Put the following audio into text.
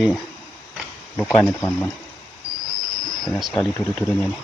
Luka nih teman-teman, banyak sekali duri-durinya ini.